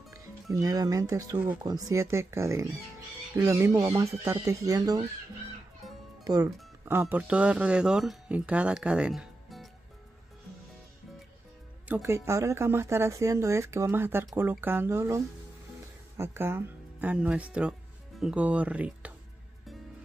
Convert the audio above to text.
Y nuevamente subo con 7 cadenas. Y lo mismo vamos a estar tejiendo por todo alrededor en cada cadena. Ok, ahora lo que vamos a estar haciendo es que vamos a estar colocándolo acá a nuestro gorrito.